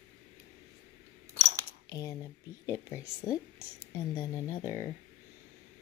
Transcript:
And a beaded bracelet, and then another.